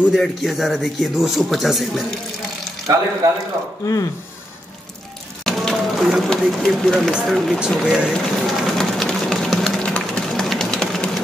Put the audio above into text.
दूध ऐड किया जा रहा है, देखिए 250 ml। तो यहाँ पर देखिए पूरा मिश्रण मिक्स हो गया है।